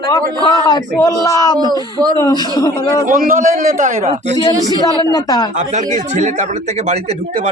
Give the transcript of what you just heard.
অক্ষয়, প্রহ্লাদ। কোন দলের নেতা এরা? টিএমসি দলের নেতা। আপনার কি ছেলে তারপরে থেকে বাড়িতে ঢুকতে?